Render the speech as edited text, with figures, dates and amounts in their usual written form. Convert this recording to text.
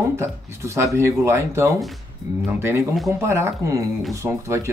Conta. Se tu sabe regular, então não tem nem como comparar com o som que tu vai tirar.